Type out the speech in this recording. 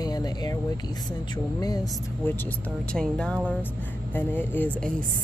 And the Airwick Essential Mist, which is $13, and it is a